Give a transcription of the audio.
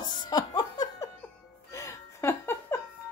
So.